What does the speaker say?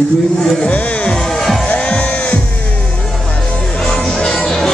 Hey, hey, this is my shit.